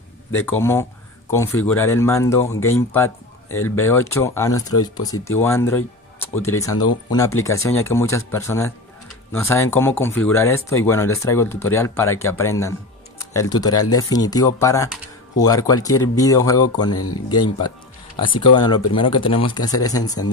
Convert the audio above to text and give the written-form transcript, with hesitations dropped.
De cómo configurar el mando Gamepad, el B8, a nuestro dispositivo Android utilizando una aplicación, ya que muchas personas no saben cómo configurar esto. Y bueno, les traigo el tutorial para que aprendan. El tutorial definitivo para jugar cualquier videojuego con el Gamepad. Así que bueno, lo primero que tenemos que hacer es encender.